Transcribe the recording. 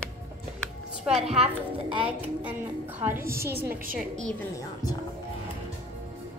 Spread half of the egg and cottage cheese mixture evenly on top.